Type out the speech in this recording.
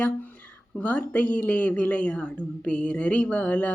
வார்த்தையிலே விளையாடும் பேரறிவாளா.